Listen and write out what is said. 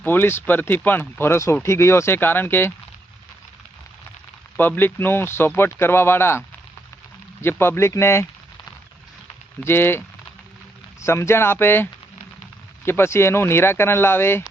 Police પરથી પણ ભરોસો ઉઠી ગયો છે, કારણ કે પબ્લિકનું સપોર્ટ કરવાવાળા જે પબ્લિકને જે સમજણ આપે કે પછી એનું નિરાકરણ લાવે.